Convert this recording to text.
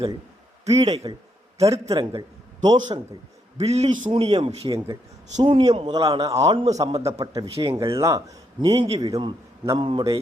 பீடைகள், தரித்திரங்கள், தோஷங்கள், பில்லி சூனியம் விஷயங்கள், சூனியம் முதலான ஆன்ம சம்பந்தப்பட்ட விஷயங்கள்லாம் நீங்கிவிடும். நம்முடைய.